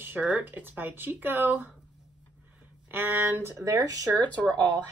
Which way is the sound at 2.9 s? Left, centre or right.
Right.